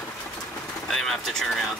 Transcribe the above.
I think I'm gonna have to turn around.